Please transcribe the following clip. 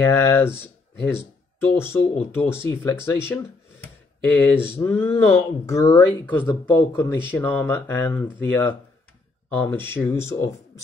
Has his dorsal or dorsiflexation is not great because the bulk on the shin armor and the armored shoes sort of